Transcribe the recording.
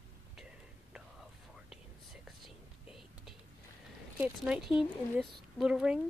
10, 12, 14, 16, 18. Okay, it's 19 in this little ring.